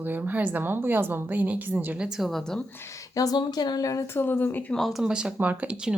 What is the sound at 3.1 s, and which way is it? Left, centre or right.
Speech, left.